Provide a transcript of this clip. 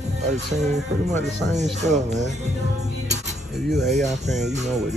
13, pretty much the same stuff, man. If you an AI fan, you know what